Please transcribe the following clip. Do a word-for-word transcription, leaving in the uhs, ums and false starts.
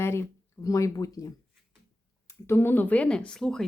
В майбутнє. Тому новини слухайте.